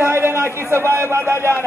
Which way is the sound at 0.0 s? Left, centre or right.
Right.